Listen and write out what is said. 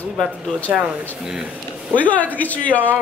We about to do a challenge. Yeah. We gonna have to get you your own.